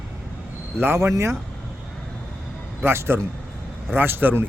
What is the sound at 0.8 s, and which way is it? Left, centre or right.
Speech, right.